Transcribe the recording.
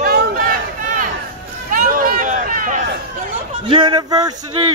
University.